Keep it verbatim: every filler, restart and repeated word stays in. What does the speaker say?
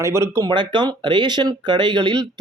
அனைவருக்கும் வணக்கம். ரேஷன் கடைகளில்.